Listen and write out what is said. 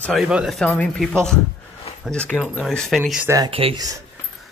Sorry about the filming, people. I'm just going up the most finished staircase.